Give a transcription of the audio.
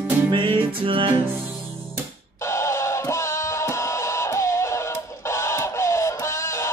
Made to last.